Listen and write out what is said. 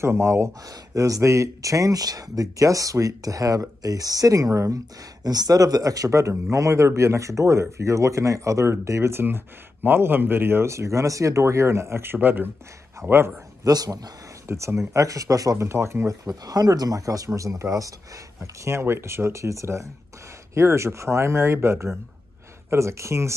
Model is they changed the guest suite to have a sitting room instead of the extra bedroom. Normally there would be an extra door there. If you go looking at other Davidson model home videos, you're going to see a door here and an extra bedroom. However, this one did something extra special I've been talking with hundreds of my customers in the past. I can't wait to show it to you today. Here is your primary bedroom. That is a king